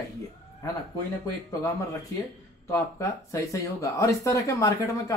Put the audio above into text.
चाहिए, है ना। कोई ना कोई एक प्रोग्रामर रखिए तो आपका सही सही होगा। और इस तरह के मार्केट में।